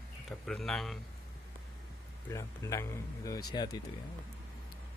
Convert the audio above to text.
Ada berenang, berenang-berenang itu sehat itu ya.